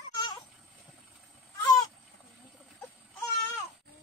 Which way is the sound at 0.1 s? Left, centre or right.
Centre.